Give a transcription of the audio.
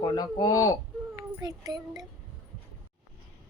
नको.